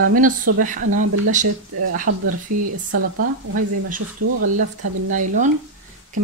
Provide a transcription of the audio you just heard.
من الصبح أنا بلشت أحضر في السلطة، وهي زي ما شفتوا غلفتها بالنايلون.